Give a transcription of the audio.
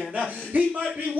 He might be